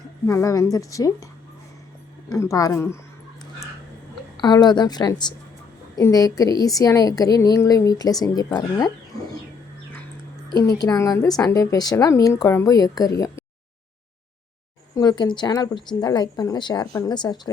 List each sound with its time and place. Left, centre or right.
0.3 s a woman's voice: centre
2.3 s a woman's voice: centre
4.4 s a woman's voice: centre
10.5 s a woman's voice: centre
14.9 s a woman's voice: centre